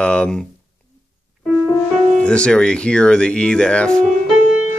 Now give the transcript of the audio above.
This area here, the E, the F.